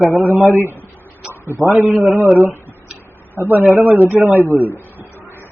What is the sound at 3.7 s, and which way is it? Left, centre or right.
Speech, right.